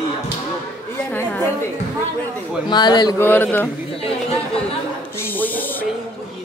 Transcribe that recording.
Ajá. Mal el gordo.